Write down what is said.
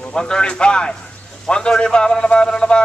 135. 135, 135, 135.